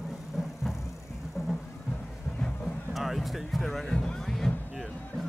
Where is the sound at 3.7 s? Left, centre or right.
Centre.